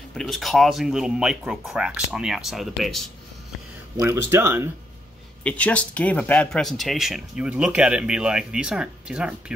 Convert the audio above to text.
But it was causing little micro cracks on the outside of the base. When it was done, it just gave a bad presentation. You would look at it and be like, these aren't beautiful.